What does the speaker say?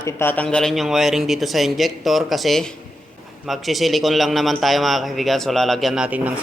Tatanggalin yung wiring dito sa injector kasi magsisilicon lang naman tayo mga kaibigan. So lalagyan natin ng